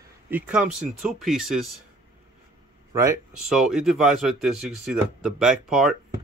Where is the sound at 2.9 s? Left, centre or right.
Centre.